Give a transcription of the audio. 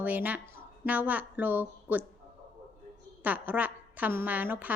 Navalokuttaradhammānubhāvena